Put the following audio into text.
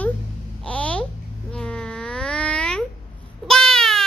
8, 9, 10.